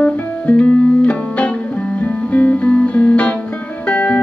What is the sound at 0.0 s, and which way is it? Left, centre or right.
Music, left.